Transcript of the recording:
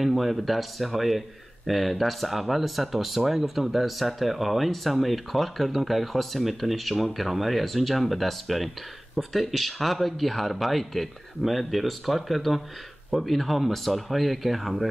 ما به درس اول سطح A2 گفتم و در سطح A1 هم کار کردم که اگه خواستیم می‌تونید شما گرامری از اونجا هم به دست بیارین. گفته ich habe gearbeitet، من دیروز کار کردم. خب، اینها مثال هایی که همراه.